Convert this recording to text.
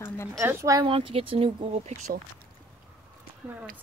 That's why I want to get the new Google Pixel.